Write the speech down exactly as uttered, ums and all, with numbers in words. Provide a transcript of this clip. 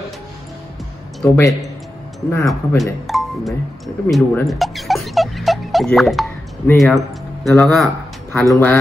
ตัวเบ็ดนาบเข้าไปเลยเห็นไหมมันก็มีรูแล้วเนี่ย โอเค นี่ครับแล้วเราก็พันลงไป